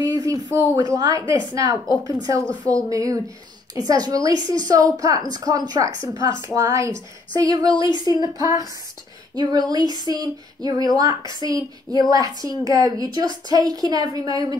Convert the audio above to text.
Moving forward like this now up until the full moon. It says releasing soul patterns, contracts and past lives. So you're releasing the past, you're releasing, you're relaxing, you're letting go. You're just taking every moment.